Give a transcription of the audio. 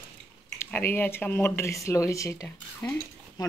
ଆର୍ ଇଏ ଆଜକା ମୋର୍ ଡ୍ରେସ୍ ଲଗେଇଛେ ଏଇଟା, ହେଁ, ମୋର୍।